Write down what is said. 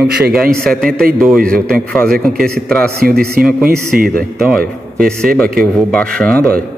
Que chegar em 72, eu tenho que fazer com que esse tracinho de cima coincida. Então, olha, perceba que eu vou baixando, olha.